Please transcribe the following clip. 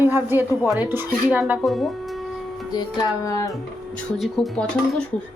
আমি ভাবছি একটু পরে একটু সুজি রান্না করব, যেটা আমার সুজি খুব পছন্দ।